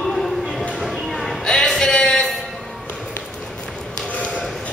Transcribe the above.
です。